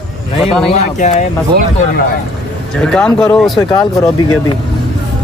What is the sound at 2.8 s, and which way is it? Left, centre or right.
Speech, centre.